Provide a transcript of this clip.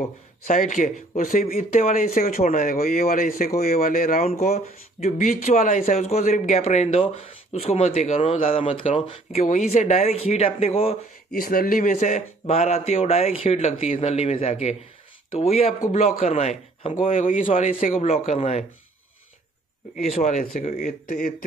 Side के, और सिर्फ इतने वाले हिस्से को छोड़ना है। देखो ये वाले हिस्से को, ये वाले राउंड को, जो बीच वाला हिस्सा है उसको सिर्फ गैप रहने दो, उसको मत ये करो, ज़्यादा मत करो, क्योंकि वहीं से डायरेक्ट हीट अपने को इस नली में से बाहर आती है और डायरेक्ट हीट लगती है इस नली में से आके, तो वही आपको ब्लॉक करना है। हमको इस वाले हिस्से को ब्लॉक करना है, इस वाले हिस्से को इतने।